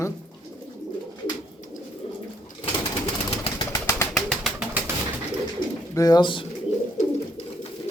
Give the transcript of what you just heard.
Beyaz.